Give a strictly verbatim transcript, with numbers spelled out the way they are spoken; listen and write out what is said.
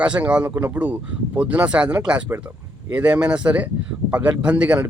అవకాశం కావాలనుకున్నప్పుడు పొద్దున సాయంత్రం క్లాస్ పెడతాం. ఏదేమైనా సరే పగడ్బందీగా నడిపి.